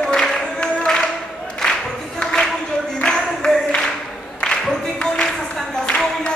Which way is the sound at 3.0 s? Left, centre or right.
Centre.